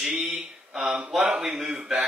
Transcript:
G. Why don't we move back?